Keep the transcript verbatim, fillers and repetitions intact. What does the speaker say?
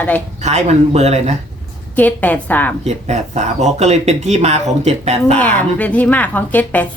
อะไร ท้ายมันเบอร์อะไรนะ เจ็ดแปดสาม เจ็ดแปดสามอ๋อก็เลยเป็นที่มาของเจ็ดแปด แม่ สาม นเป็นที่มาของเจ็ดแปด